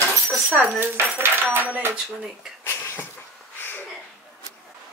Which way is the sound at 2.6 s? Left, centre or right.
Left.